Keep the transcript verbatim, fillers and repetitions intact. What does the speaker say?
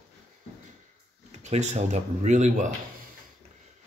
The place held up really well.